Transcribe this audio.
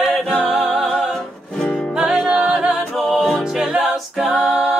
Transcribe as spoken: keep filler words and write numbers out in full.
Baila la noche en las calles.